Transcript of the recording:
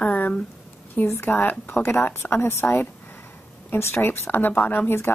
He's got polka dots on his side and stripes on the bottom. He's got